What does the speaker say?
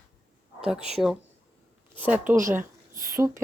Так що це теж супер.